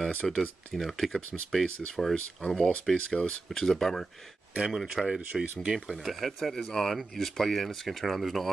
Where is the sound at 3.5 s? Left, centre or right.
Centre.